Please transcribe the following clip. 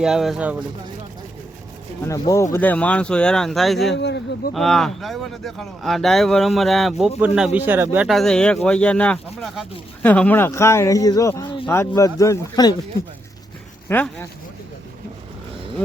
આવે છે આપણી અને બહુ બધા માણસો હેરાન થાય છે. હા, આ ડ્રાઈવર અમારે આ બપોરના બિચારા બેઠા છે 1 વાગ્યાના. હમણાં ખાય નથી, જો હાથ બાથ જોઈને પાણી. હે.